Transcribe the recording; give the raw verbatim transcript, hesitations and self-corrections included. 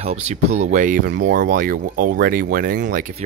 Helps you pull away even more while you're already winning. Like if you're